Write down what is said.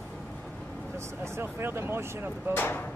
Just, I still feel the motion of the boat.